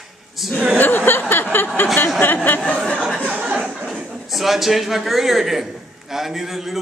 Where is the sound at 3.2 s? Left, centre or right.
Right.